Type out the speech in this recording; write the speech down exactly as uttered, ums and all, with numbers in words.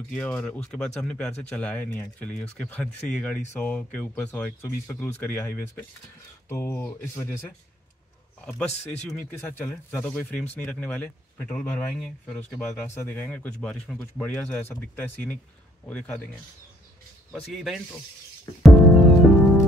है और उसके बाद से हमने प्यार से चलाया नहीं एक्चुअली। उसके बाद से ये गाड़ी सौ के ऊपर, सौ एक सौ बीस पे क्रूज़ करी है हाईवेज पे, तो इस वजह से अब बस इसी उम्मीद के साथ चलें, ज़्यादा कोई फ्रेम्स नहीं रखने वाले। पेट्रोल भरवाएंगे, फिर उसके बाद रास्ता दिखाएंगे, कुछ बारिश में कुछ बढ़िया सा ऐसा दिखता है सीनिक, वो दिखा देंगे। बस यही था इंट्रो।